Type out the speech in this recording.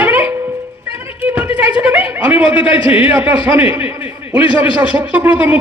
তার মানে কি বলতে চাইছো তুমি? আমি বলতে চাইছি আপনার স্বামী পুলিশ অফিসার সত্যব্রত।